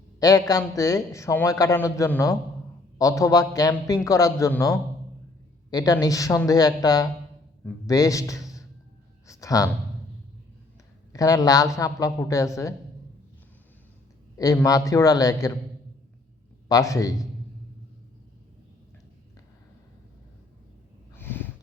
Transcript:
একান্তে সময় কাটানোর জন্য অথবা ক্যাম্পিং করার জন্য এটা নিঃসন্দেহে একটা বেস্ট স্থান। এখানে লাল শাপলা ফুটে আছে এই মাথিউরা লেকের পাশেই।